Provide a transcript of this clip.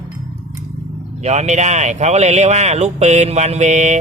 ย้อนไม่ได้ เขาก็เลยเรียกว่าลูกปืน one way.